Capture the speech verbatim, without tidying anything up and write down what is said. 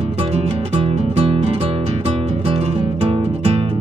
(no speech)